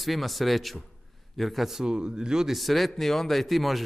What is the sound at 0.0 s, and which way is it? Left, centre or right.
A man's voice, centre.